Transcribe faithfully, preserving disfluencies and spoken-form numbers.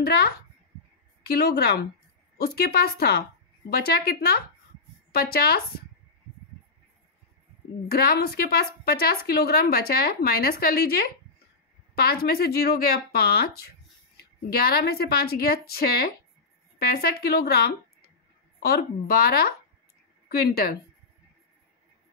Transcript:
पंद्रह किलोग्राम उसके पास था, बचा कितना? पचास ग्राम, उसके पास पचास किलोग्राम बचा है। माइनस कर लीजिए, पाँच में से जीरो गया पाँच, ग्यारह में से पाँच गया छः, पैंसठ किलोग्राम और बारह क्विंटल।